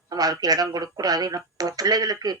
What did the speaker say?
நம்ம அதுக்கு இடம் கொடுக்க கூடாது. நம்ம பிள்ளைகளுக்கு.